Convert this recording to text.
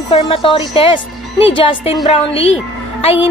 Confirmatory test ni Justin Brownlee ay